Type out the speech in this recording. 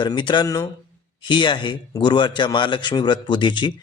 तर मित्रांनो, ही आहे गुरुवारच्या महालक्ष्मी व्रत पूजेची.